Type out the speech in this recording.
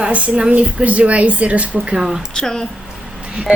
Się na mnie wkurzyła i się rozpłakała. Czemu?